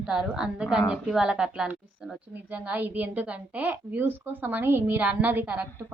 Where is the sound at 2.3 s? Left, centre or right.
Right.